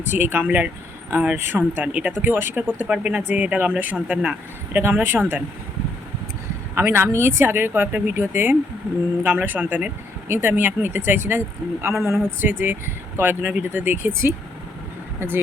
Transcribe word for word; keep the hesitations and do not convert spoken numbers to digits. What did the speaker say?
এই গামলার আর সন্তান। এটা তো কেউ অস্বীকার করতে পারবে না যে এটা গামলার সন্তান না, এটা গামলার সন্তান। আমি নাম নিয়েছি আগের কয়েকটা ভিডিওতে গামলার সন্তানের, কিন্তু আমি এখন নিতে চাইছি না। আমার মনে হচ্ছে যে কয়েকজনের ভিডিওতে দেখেছি যে।